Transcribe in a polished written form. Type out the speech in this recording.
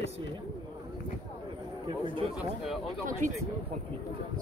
Quelle pointure prend? 38. 38.